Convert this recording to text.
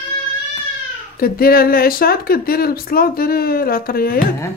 كديري على العشاء، كديري البصله وديري العطريه ياك؟